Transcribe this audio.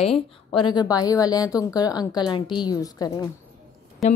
और अगर बाहर वाले हैं तो uncle uncle aunty use करें।